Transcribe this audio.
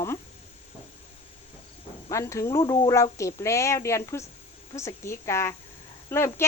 ม มันถึงฤดูเราเก็บแล้วเดือนพฤศจิกา เริ่มแก้